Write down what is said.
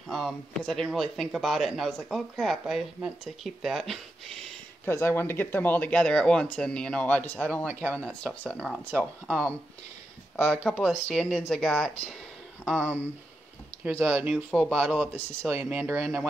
because I didn't really think about it, and I was like, oh crap, I meant to keep that because I wanted to get them all together at once, and you know, I don't like having that stuff sitting around. So a couple of stand-ins I got. Here's a new full bottle of the Sicilian Mandarin. I went